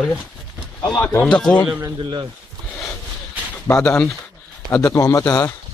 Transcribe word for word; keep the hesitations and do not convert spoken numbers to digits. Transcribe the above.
تقوم بعد أن أدت مهمتها.